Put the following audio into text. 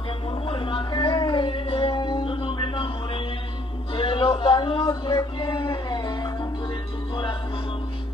Que murmure la gente, yo no me enamoré de los años que tiene. De tu corazón.